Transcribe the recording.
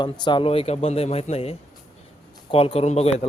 चालू आहे का बंद आहे माहीत नाही आहे. कॉल करून बघूया त्याला.